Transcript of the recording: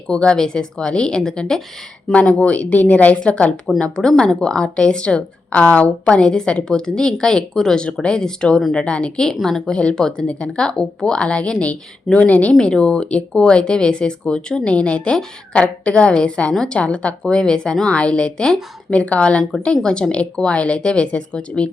ఎక్కువగా వేసేసుకోవాలి. ఎందుకంటే మనకు దీన్ని రైస్లో కలుపుకున్నప్పుడు మనకు ఆ టేస్ట్, ఆ ఉప్పు అనేది సరిపోతుంది. ఇంకా ఎక్కువ రోజులు కూడా ఇది స్టోర్ ఉండడానికి మనకు హెల్ప్ అవుతుంది కనుక ఉప్పు అలాగే నెయ్యి, నూనెని మీరు ఎక్కువ అయితే వేసేసుకోవచ్చు. నేనైతే కరెక్ట్గా వేసాను, చాలా తక్కువే వేసాను ఆయిల్ అయితే. మీరు కావాలనుకుంటే ఇంకొంచెం ఎక్కువ ఆయిల్ అయితే వేసేసుకోవచ్చు.